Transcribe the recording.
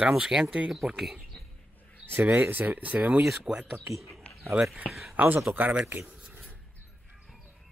Encontramos gente, porque se ve muy escueto aquí. A ver, vamos a tocar a ver qué.